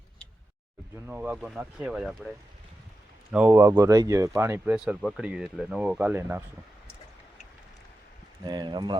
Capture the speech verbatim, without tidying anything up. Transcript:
જૂનો વાગો નાખીએ ભાઈ આપણે, નવો વાગો રહી ગયો, પાણી પ્રેશર પકડી ગયું એટલે નવો કાલે નાખશું. ને હમણાં.